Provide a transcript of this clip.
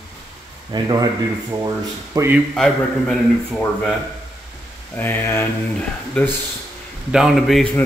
And don't have to do the floors. But I recommend a new floor vent. And this down the basement.